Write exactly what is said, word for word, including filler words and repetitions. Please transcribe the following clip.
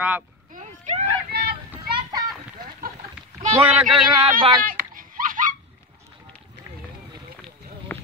Up. Smoking a back.